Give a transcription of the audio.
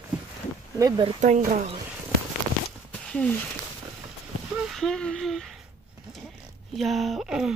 They better thank God. Y'all,